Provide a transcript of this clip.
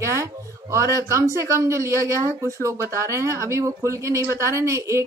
है। और कम से कम जो लिया गया है, कुछ लोग बता रहे हैं, अभी वो खुल के नहीं बता रहे, नहीं।